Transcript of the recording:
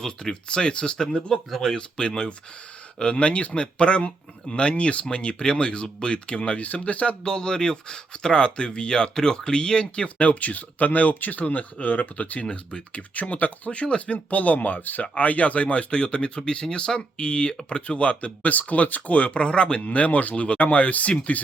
Зустрів цей системний блок за моєю спиною. Наніс мені прямих збитків на 80 доларів, втратив я трьох клієнтів та необчислених репутаційних збитків. Чому так случилось? Він поламався. А я займаюся Toyota, Mitsubishi, Nissan, і працювати без складської програми неможливо. Я маю 7 тисяч.